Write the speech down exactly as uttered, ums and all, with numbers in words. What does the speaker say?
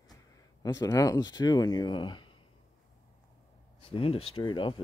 That's what happens too when you uh, stand it straight up.